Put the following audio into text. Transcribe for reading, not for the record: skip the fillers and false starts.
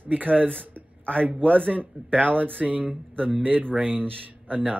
Because I wasn't balancing the mid-range enough.